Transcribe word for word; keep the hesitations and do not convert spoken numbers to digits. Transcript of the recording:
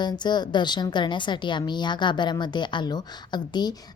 चं दर्शन करण्यासाठी आम्ही ह्या गाभाऱ्यामध्ये आलो. अगदी.